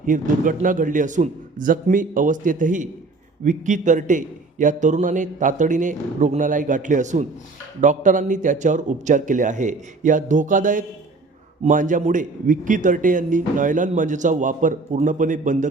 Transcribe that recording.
ही दुर्घटना घडली असून जखमी अवस्थेतही विक्की तरटे या तरुणाने तातडीने रुग्णालय गाठले असून डॉक्टरांनी त्याच्यावर उपचार केले आहे. या धोकादायक मांजामुळे विक्की तरटे यांनी नायलॉन मांजाचा वापर पूर्णपणे बंद.